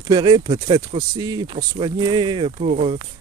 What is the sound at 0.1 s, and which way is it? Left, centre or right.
Speech, centre.